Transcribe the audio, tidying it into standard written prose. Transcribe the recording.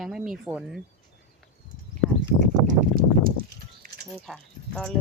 ยังไม่มีฝน ค่ะ นี่ค่ะ ก็